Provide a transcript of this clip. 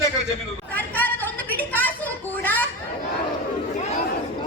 ಎಕರೆ ಜಮೀನು. ಸರ್ಕಾರದ ಒಂದು ಬಿಡಿ ಕಾಸು ಕೂಡ.